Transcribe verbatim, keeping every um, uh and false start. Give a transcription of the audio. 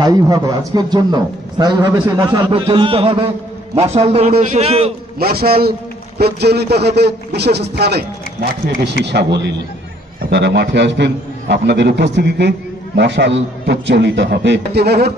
স্থায়ীভাবে আজকের জন্য স্থায়ীভাবে সেই মশাল প্রজ্বলিত হবে। মশাল দৌড়ের শেষে মশাল প্রজ্বলিত হবে বিশেষ স্থানে। মাঠে বেশি সাবলীল, আপনারা মাঠে আসবেন, আপনাদের উপস্থিতিতে মশাল প্রজ্বলিত হবে। একটি মুহূর্ত।